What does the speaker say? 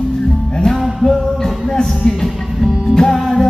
And I blow the mesquite right.